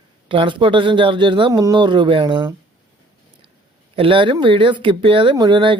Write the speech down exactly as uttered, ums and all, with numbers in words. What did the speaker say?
Transportation charge വരുന്നത് മുന്നൂറ് രൂപയാണ്. എല്ലാവരും വീഡിയോ സ്കിപ്പ് ചെയ്യാതെ മുഴുവനായി.